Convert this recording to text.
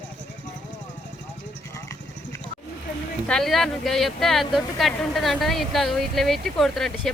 తల్లిదండ్రులు చెప్తే ఆ దొడ్డు కట్టు ఉంటుంది అంటే ఇట్లా ఇట్లా పెట్టి కొడుతారంట.